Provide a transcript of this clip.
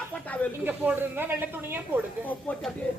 போட்டா இங்க போடுறதா வெள்ளை துணியே போடுங்க. போட்டு அப்படியே.